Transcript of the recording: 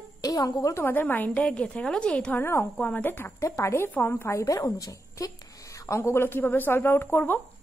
এই অঙ্কগুলো তোমাদের মাইন্ডে গেঁথে গেল যে এই ধরনের অঙ্ক আমাদের থাকতে পারে ফর্ম 5-এর অনুযায়ী। ঠিক অঙ্কগুলো কিভাবে সলভ আউট করব?